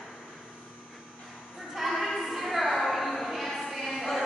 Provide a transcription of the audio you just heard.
Pretend it's zero and you can't stand it.